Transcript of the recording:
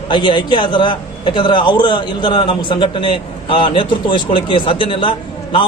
ಹಾಗೆ ಆಯ್ಕೆ ಆದರ. ಯಾಕಂದ್ರೆ ಅವರ ಇಲ್ದನ ನಮ್ಮ ಸಂಘಟನೆ ನೇತೃತ್ವ ವಹಿಸ್ಕೊಳ್ಳಿಕ್ಕೆ ಸಾಧ್ಯನಿಲ್ಲ. ನಾವು.